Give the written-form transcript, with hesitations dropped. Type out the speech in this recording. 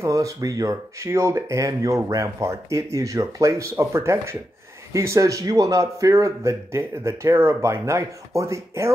Faithfulness be your shield and your rampart. It is your place of protection. He says, you will not fear the terror by night or the arrow.